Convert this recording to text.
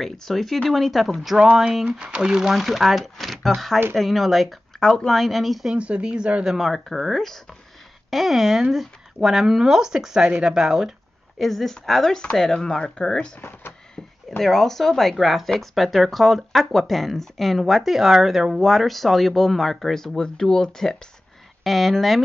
So if you do any type of drawing or you want to add a height, you know, like outline anything, so these are the markers. And what I'm most excited about is this other set of markers. They're also by Grafix, but they're called Aqua Pens. And what they are, they're water-soluble markers with dual tips. And let me